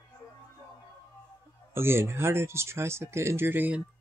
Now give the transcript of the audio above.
Again, how did his tricep get injured again?